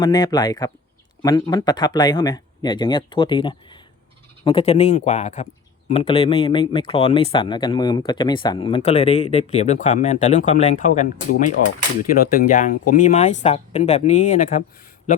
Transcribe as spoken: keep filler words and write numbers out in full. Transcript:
มันแนบไหล่ครับ มันมันประทับไหล่เข้าไหมเนี่ยอย่างเงี้ยทั่วทีนะ มันก็จะนิ่งกว่าครับ มันก็เลยไม่ไม่ไม่คลอนไม่สั่นแล้วกันมือมันก็จะไม่สั่น มันก็เลยได้ได้เปรียบเรื่องความแม่น แต่เรื่องความแรงเท่ากันดูไม่ออกอยู่ที่เราตึงยาง ผมมีไม้สักเป็นแบบนี้นะครับแล้ว